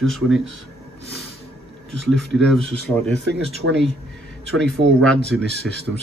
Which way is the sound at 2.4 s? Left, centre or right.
Centre.